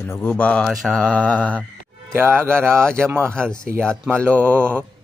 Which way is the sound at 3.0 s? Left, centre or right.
Right.